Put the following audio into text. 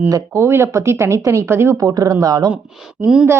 இந்த கோவிலை பற்றி தனித்தனி பதிவு போட்டிருந்தாலும் இந்த